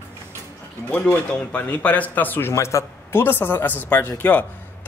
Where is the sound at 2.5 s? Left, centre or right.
Left.